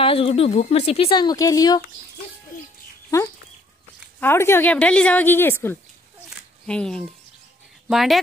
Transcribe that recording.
आज गुड्डू भूख मरसी, पीसा को के लियो? हाँ? आवड़ के हो गया, अब डेली जाओगी के स्कूल? नहीं आएंगे। भांडिया।